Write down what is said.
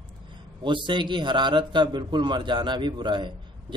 गुस्से की हरारत का बिल्कुल मर जाना भी बुरा है।